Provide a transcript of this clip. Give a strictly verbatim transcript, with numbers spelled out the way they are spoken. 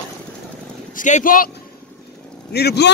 Skate park? Need a blunt?